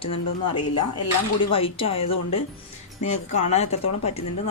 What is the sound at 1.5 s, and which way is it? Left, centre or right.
Speech, centre.